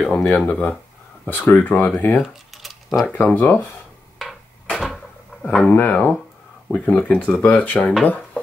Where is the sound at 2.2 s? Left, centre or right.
Centre.